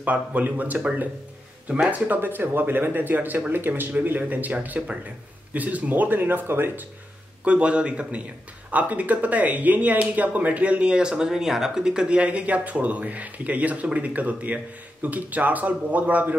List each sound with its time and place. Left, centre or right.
0.0 s a man's voice: right
2.0 s speech: right
7.4 s a man's voice: centre